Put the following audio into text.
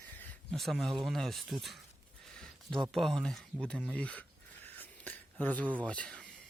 Ну, саме головне, ось тут два пагони, будемо їх розвивати.